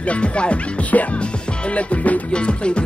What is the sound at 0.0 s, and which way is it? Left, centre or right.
Speech, left.